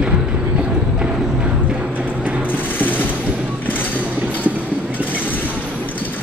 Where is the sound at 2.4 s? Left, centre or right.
Left.